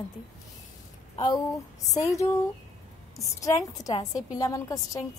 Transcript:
ଆଉ ସେଇ ଯେଉଁ ଷ୍ଟ୍ରେଙ୍ଗଥଟା, ସେଇ ପିଲାମାନଙ୍କ ଷ୍ଟ୍ରେଙ୍ଗଥ।